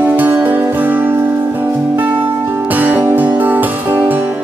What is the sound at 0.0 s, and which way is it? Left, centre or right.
Music, right.